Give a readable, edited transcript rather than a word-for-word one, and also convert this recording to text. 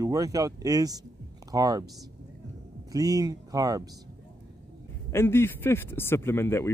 Workout is carbs. Clean carbs. And the fifth supplement that we